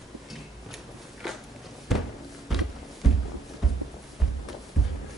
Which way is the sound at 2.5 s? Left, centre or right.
Centre.